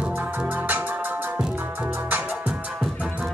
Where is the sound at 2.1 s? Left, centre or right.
Right.